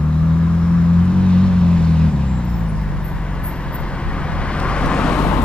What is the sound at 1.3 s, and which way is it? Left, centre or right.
Vehicle, left.